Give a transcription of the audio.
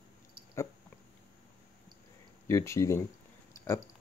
Up. You're cheating. Up.